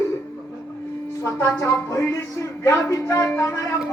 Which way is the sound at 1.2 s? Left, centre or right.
Left.